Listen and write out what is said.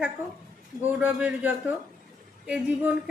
থাকো গৌরবের যত, এ জীবন।